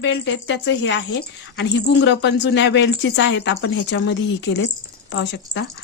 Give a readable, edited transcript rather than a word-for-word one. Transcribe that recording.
Belt आहेत त्याचं हे आहे आणि ही घुंगरं पण जुन्या बेल्टचीच आहेत, आपण ह्याच्यामध्ये ही केलेत, पाहू शकता.